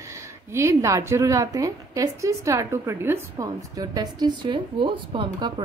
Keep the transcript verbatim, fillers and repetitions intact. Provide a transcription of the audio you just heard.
ये लार्जर हो जाते हैं। Testis start to produce sperms, जो टेस्टिस जो है वो स्पर्म का।